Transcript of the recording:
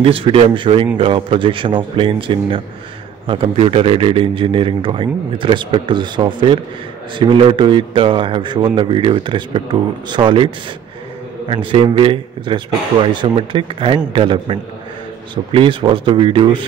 In this video I am showing projection of planes in computer aided engineering drawing with respect to the software. Similar to it, I have shown the video with respect to solids and same way with respect to isometric and development. So please watch the videos.